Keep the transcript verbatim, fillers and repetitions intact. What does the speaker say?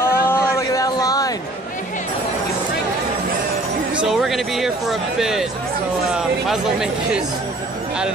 Oh, look at that line. So we're gonna be here for a bit, so uh, might as well make it. I don't